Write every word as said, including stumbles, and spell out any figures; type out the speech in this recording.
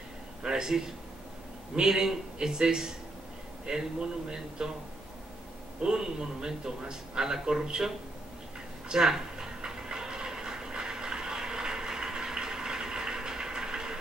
Para decir, miren, este es el monumento, un monumento más a la corrupción. O sea,